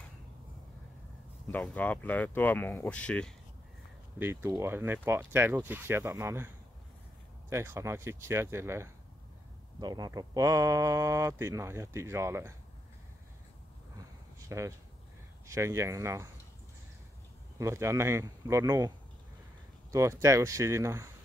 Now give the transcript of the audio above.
Ntaus golf lawv tuaj mus ua si li tus uas nej pom caij lub khiav khiav tom no na. Caij qhov no khiav khiav ces lawv ntaus no rau puag tim no yog tim zos lawm. Sawv yees no luag cov neeg nplua nuj tuaj caij ua si li no.